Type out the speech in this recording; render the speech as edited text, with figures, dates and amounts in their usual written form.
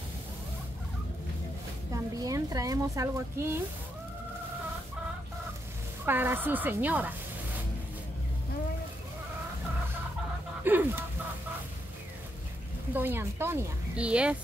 También traemos algo aquí para su señora, Doña Antonia. Y es.